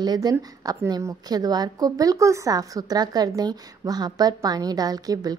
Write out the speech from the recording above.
अगले दिन अपने मुख्य द्वार को बिल्कुल साफ सुथरा कर दें, वहाँ पर पानी डाल के बिल्कुल।